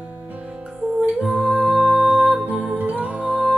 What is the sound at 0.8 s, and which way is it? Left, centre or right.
Music, right.